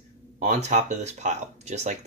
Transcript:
on top of this pile, just like